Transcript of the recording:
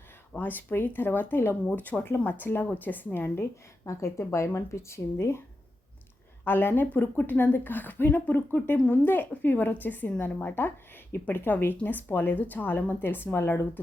వాసిపోయి తర్వాత ఇలా 3 చోట్ల మచ్చలాగా వచ్చేసినాయి అండి. నాకైతే భయం అనిపించింది. అలానే పురుగు కుట్టినందుకు కాకపోయినా పురుగు కుట్టే ముందే ఫీవర్ వచ్చేసింది అనమాట. ఇప్పటికీ ఆ వీక్నెస్ పోలేదు. చాలామంది తెలిసిన వాళ్ళు అడుగుతున్నారు.